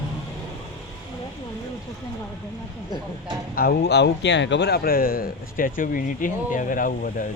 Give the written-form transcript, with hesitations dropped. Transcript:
આવું આવું ક્યાં હે ખબર? આપણે statue of unity છે ને, ત્યાં આગળ આવું વધારે.